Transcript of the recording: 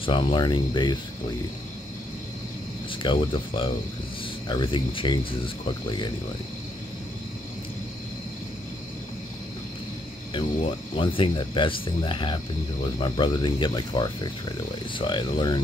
So I'm learning basically just go with the flow, because everything changes quickly anyway. And one thing, the best thing that happened was my brother didn't get my car fixed right away. So I learned.